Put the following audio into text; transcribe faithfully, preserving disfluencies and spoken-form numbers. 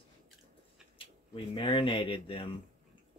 We marinated them.